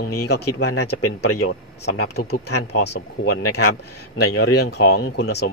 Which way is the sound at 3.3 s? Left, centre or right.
Left.